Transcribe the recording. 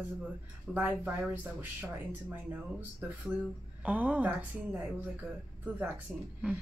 Of a live virus that was shot into my nose, the flu vaccine, that it was like a flu vaccine.